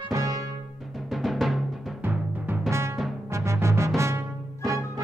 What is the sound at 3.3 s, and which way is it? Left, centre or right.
Music, right.